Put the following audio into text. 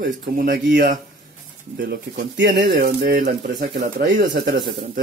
Es como una guía de lo que contiene, de dónde la empresa que la ha traído, etcétera, etcétera. Entonces,